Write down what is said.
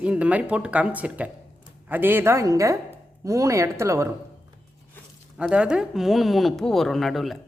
இந்த மாதிரி போட்டு காமிச்சிருக்கேன். அதே தான் இங்கே 3 இடத்துல வரும். அதாவது 3 3 பூ வரும் நடுவில்.